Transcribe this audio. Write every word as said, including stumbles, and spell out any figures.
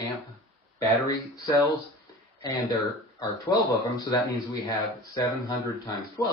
Amp battery cells, and there are twelve of them, so that means we have seven hundred times twelve.